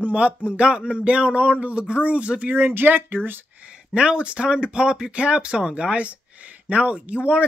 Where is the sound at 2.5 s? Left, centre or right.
Right.